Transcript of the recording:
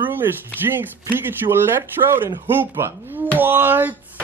Shroomish, Jynx, Pikachu, Electrode, and Hoopa. What?